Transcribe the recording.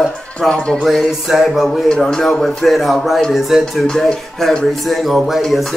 Probably say, but we don't know if it how right is it today. Every single way is.